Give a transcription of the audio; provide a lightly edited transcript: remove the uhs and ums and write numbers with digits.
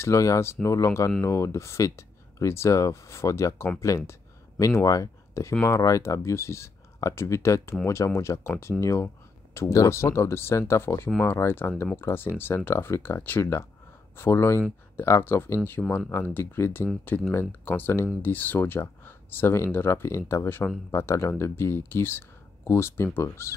Lawyers no longer know the fate reserved for their complaint. Meanwhile, the human rights abuses attributed to Moja Moja continue to worsen. The report of the Center for Human Rights and Democracy in Central Africa, Cirda, following the acts of inhuman and degrading treatment concerning this soldier serving in the Rapid Intervention Battalion, the B, gives goose pimples.